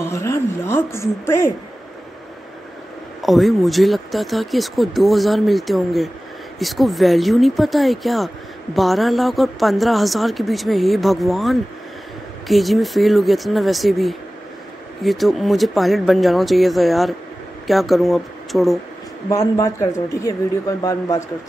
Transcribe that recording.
12 लाख रुपए। अबे मुझे लगता था कि इसको 2000 मिलते होंगे, इसको वैल्यू नहीं पता है क्या? 12 लाख और 15,000 के बीच में, हे भगवान। केजी में फेल हो गया था ना वैसे भी। ये तो मुझे पायलट बन जाना चाहिए था यार, क्या करूँ अब, छोड़ो, बाद में बात करता हूँ, ठीक है, वीडियो कॉल बाद में बात करता हूँ।